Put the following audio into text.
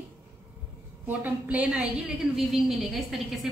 Bottom plane आएगी लेकिन weaving मिलेगा इस तरीके से।